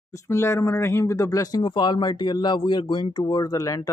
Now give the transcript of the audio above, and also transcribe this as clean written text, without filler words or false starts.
Bismillahirrahmanirrahim. With the blessing of Almighty Allah, we are going towards the Atlanta.